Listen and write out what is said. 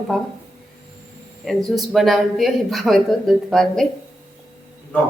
ભાવે એને જ્યુસ બનાવવાનું પીવે ભાવે તો દૂધ વાળું ભાઈ. નો.